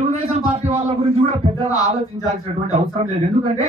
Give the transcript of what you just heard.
Telugu Desam party వాళ్ళ గురించి కూడా పెద్దగా ఆలోచించాల్సినటువంటి అవసరం లేదు. ఎందుకంటే